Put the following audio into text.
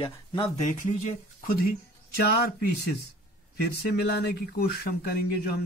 ना देख लीजिए खुद ही, 4 पीसेस फिर से मिलाने की कोशिश हम करेंगे जो हम।